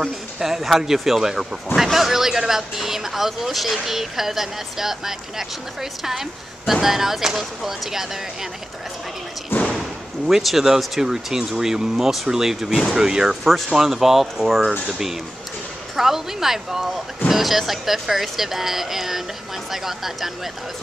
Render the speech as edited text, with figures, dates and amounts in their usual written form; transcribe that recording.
How did you feel about your performance? I felt really good about beam. I was a little shaky because I messed up my connection the first time, but then I was able to pull it together and I hit the rest of my beam routine. Which of those two routines were you most relieved to be through? Your first one in the vault or the beam? Probably my vault, because it was just like the first event, and once I got that done with, I was